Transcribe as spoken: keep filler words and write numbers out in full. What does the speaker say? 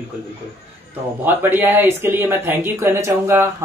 बिल्कुल बिल्कुल, तो बहुत बढ़िया है, इसके लिए मैं thank you कहना चाहूंगा।